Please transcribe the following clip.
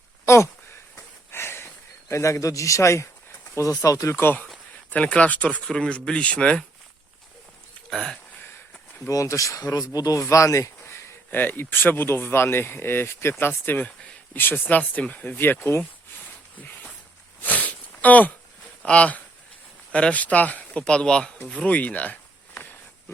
O! Jednak do dzisiaj pozostał tylko ten klasztor, w którym już byliśmy. Był on też rozbudowywany i przebudowywany w XV i XVI wieku. O! A reszta popadła w ruinę.